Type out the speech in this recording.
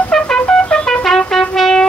(no speech)